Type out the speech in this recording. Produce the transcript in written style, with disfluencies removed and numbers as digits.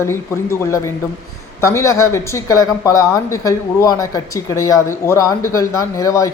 புரிந்து கொள்ள வேண்டும். தமிழக வெற்றிக் கழகம் பல ஆண்டுகள் உருவான கட்சி கிடையாது. ஓராண்டுகள் தான் நிறைவாகி.